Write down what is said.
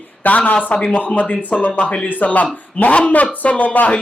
কানা আসহাবি মুহাম্মাদিন সাল্লাল্লাহু আলাইহি সাল্লাম, মুহাম্মদ সাল্লাল্লাহু।